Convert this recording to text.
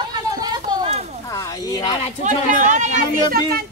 Ay, mira la chucha. No me.